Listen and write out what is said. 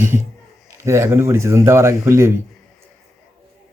এখনই পড়েছে, দেওয়ার আগে খুললি।